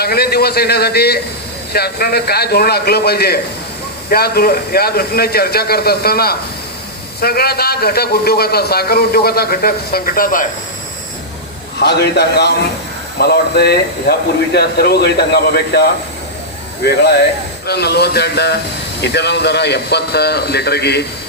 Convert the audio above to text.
चांगले दिवस येण्यासाठी शासनानं काय धोरण आखलं पाहिजे या दृष्टीने चर्चा करत असताना सगळ्यात हा घटक उद्योगाचा, साखर उद्योगाचा घटक संकटात आहे. हा गळीत हंगाम मला वाटतंय ह्या पूर्वीच्या सर्व गळीत हंगामापेक्षा वेगळा आहे. 42 ಇಥೆನಾಲ್ ದರ 70 ಲೀಟರ್ಗೆ.